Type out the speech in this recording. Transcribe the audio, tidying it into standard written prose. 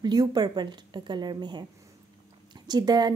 Blue purple colour में है। Jeddah.